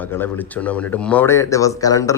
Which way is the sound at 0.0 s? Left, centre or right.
Centre.